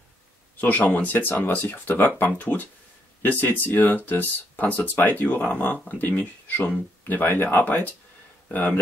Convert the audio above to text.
So, schauen wir uns jetzt an, was sich auf der Werkbank tut. Hier seht ihr das Panzer 2 Diorama, an dem ich schon eine Weile arbeite.